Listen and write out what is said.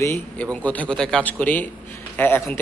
এবং কোথায় কোথায় কাজ করি এখন।